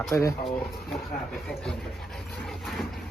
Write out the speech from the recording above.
ไปเลย เอามอคค่าไปเข้าโครงไป